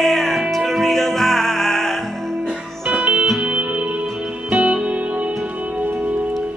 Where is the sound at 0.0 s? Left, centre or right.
Centre.